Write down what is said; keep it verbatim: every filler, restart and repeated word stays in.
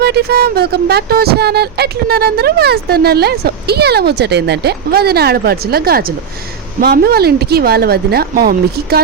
Fam, welcome back to our channel. ఎట్లున్నారు అందరూ? వస్తున్నారులే. So ఇవాళ ముచ్చట ఏంటంటే వదిన ఆడపడుచుల గాజులు. మా మమ్మీ వాళ్ళ ఇంటికి వాళ్ళ వదిన మా మమ్మీకి.